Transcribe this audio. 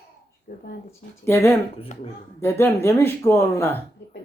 Göbeğin de içine çek. Dedem demiş ki oğluna.